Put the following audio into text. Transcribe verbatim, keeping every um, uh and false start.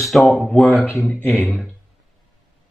Start working in.